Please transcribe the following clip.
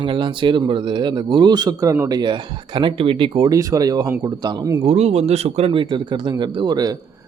சேரும் பொழுது அந்த குரு சுக்கிரனுடைய கனெக்டிவிட்டி கோடீஸ்வர யோகம் கொடுத்தாலும் குரு வந்து சுக்கிரன் வீட்டில் இருக்கிறதுங்கிறது ஒரு